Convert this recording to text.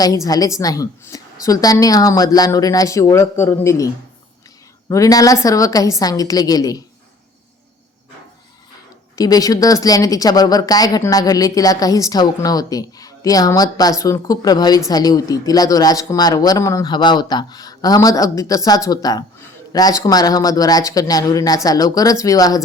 काही झालेच नाही. सुलतानने अहमदला नुरीनाशी ओळख करून दिली. नुरीनाला सर्व काही सांगितले गेले. ती बेशुद्ध असल्याने तिच्याबरोबर काय घटना घडली तिला काहीच ठाऊक नव्हते. ती अहमदपासून खूप प्रभावित झाली होती. तिला तो राजकुमार वर म्हणून हवा होता. अहमद अगदी तसाच होता. राजकुमार अहमद व राजकन्या नुरीनाचा लवकरच विवाह.